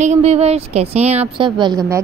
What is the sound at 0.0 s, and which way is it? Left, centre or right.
A woman's voice, right.